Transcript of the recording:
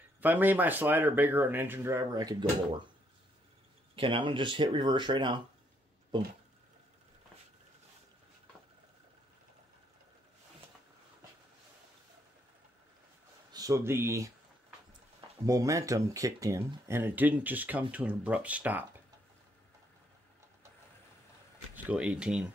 If I made my slider bigger on engine driver, I could go lower. Okay, now I'm going to just hit reverse right now. Boom. So the momentum kicked in, and it didn't just come to an abrupt stop. Let's go 18.